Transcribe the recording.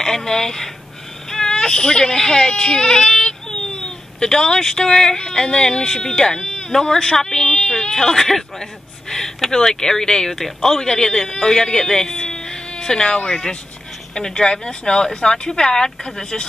And then we're gonna head to the dollar store, and then we should be done. No more shopping for till Christmas. I feel like every day was like, oh, we gotta get this, oh, we gotta get this. So now we're just gonna drive in the snow. It's not too bad because it's just